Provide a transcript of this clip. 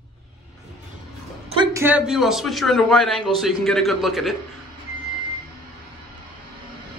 Quick cab view, I'll switch her into wide angle so you can get a good look at it.